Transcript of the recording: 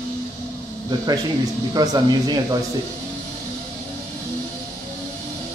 The crashing is because I'm using a joystick.